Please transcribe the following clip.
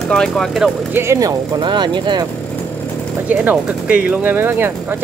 Coi coi cái độ dễ nổ của nó là như thế nào. Nó dễ nổ cực kỳ luôn nha mấy bác nha. Có.